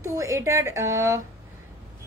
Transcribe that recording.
এটার।